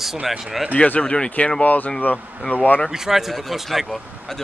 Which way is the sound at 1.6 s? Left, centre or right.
Left.